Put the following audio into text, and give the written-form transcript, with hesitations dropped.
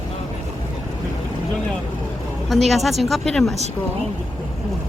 언니가 사준 커피를 마시고.